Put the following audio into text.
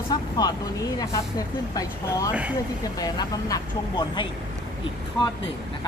Support ตัวนี้นะครับจะขึ้นไปช้อนเพื่อที่จะไปรับน้ำหนักช่วงบนให้อีกทอดหนึ่งนะครับ